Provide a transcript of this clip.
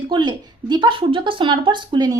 করলে দীপা সূর্যকে সোনার উপর স্কুলে নিয়ে।